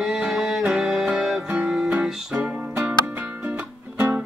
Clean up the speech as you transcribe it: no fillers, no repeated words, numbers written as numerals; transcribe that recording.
In every soul.